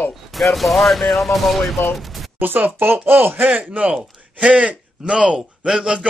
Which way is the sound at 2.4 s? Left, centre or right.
Right.